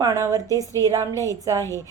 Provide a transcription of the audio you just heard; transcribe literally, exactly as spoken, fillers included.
पानावरती श्रीराम लिहायचं आहे.